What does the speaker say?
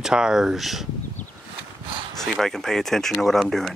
Tires. See if I can pay attention to what I'm doing.